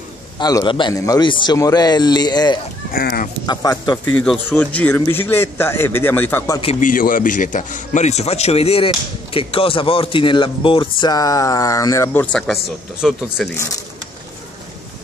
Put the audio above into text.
Allora, bene, Maurizio Morelli ha finito il suo giro in bicicletta e vediamo di fare qualche video con la bicicletta. Maurizio, faccio vedere che cosa porti nella borsa qua sotto, sotto il sellino.